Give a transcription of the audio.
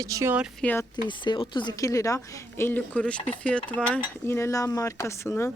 Geçiyor. Fiyatı ise 32 lira 50 kuruş bir fiyatı var. Yine Lam markasının.